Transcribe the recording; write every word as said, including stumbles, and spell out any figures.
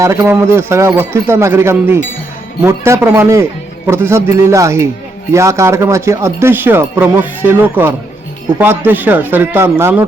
कार्यक्रमामध्ये सगळ्या वस्तीतल्या नागरिकांनी मोठ्या प्रमाणे प्रतिसाद दिलेला आहे. या कार्यक्रमाचे अध्यक्ष प्रमोद सेलोकर, उपाध्यक्ष सरिता नानो.